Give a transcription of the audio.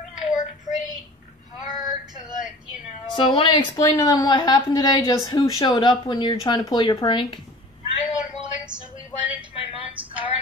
Work pretty hard to, like, you know. So I want to explain to them what happened today, just who showed up when you're trying to pull your prank. 911, so we went into my mom's car.